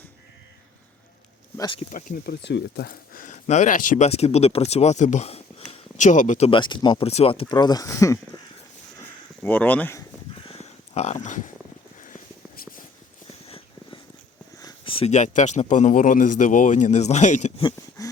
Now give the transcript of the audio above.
Бескід так і не працює. Та. Навряд чи Бескід буде працювати, бо чого би то Бескід мав працювати, правда? Ворони. Гарно. Сидять теж, напевно, ворони здивовані, не знають.